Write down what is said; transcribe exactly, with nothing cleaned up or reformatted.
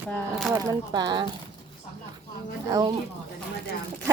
ทอดมันปลา เอา